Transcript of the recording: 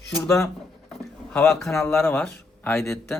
Şurada hava kanalları var ayrıca.